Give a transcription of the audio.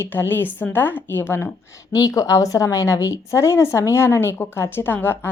తల్లి ఇస్తుందా? ఇవ్వను. నీకు అవసరమైనవి సరైన సమయాన నీకు ఖచ్చితంగా.